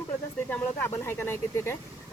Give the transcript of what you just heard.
मोकळंच असते, त्यामुळे गाभण आहे का नाही की ते काय.